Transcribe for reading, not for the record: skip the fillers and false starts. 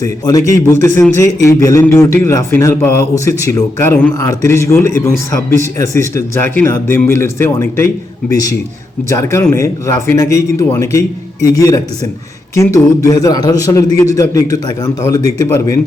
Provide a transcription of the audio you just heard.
অনেকেই বলতেছেন যে এই ব্যালন ডিওরটি রাফিনহার পাওয়া উচিত ছিল, কারণ 38 গোল এবং 26 অ্যাসিস্ট, যা কিনা দেমবেলের চেয়ে অনেকটাই বেশি, যার কারণে রাফিনহাকেই কিন্তু অনেকেই এগিয়ে রাখতেছেন। কিন্তু 2018 সালের দিকে যদি আপনি একটু তাকান তাহলে দেখতে পারবেন।